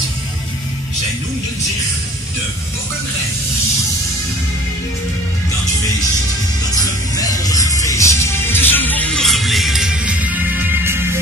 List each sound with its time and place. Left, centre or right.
6.7 s music: centre